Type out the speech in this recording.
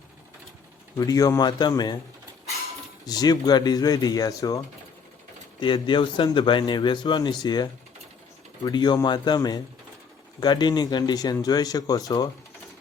વિડીયોમાં તમે જીપ ગાડી જોઈ રહ્યા છો, તે દેવચંદભાઈને વેચવાની છે. વિડીયોમાં તમે ગાડીની કન્ડિશન જોઈ શકો છો.